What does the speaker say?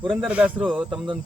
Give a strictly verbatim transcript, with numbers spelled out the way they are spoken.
ಪುರಂದರದಾಸರು ತಮ್ಮದೊಂದು.